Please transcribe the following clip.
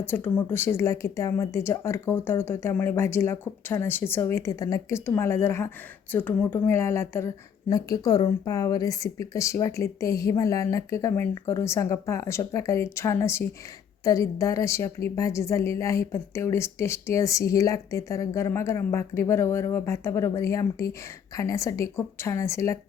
चुटुमुटू शिजला की त्यामध्ये जे अर्क उतरतो त्यामुळे भाजीला खूप छान अशी चव येते. तर नक्कीच तुम्हाला जर हा चुटुमुटू मिळाला तर नक्की करून पहा. रेसिपी कशी वाटली तेही मला नक्की कमेंट करून सांगा. पहा, अशा प्रकारे छान अशी तरीदार अशी आपली भाजी झालेली आहे, पण तेवढीच टेस्टी अशी ही लागते. तर गरमागरम भाकरीबरोबर व भाताबरोबर ही आमटी खाण्यासाठी खूप छान असे लागते.